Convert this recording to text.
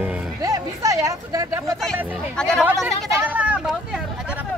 Dek, bisa ya, sudah dapat sampai sini. Agak rapat sedikit, agak rapat. Mbak Uti harus.